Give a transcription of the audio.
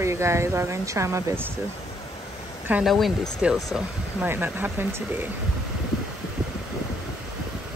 You guys, I'm going to try my best to. Kind of windy still, so might not happen today.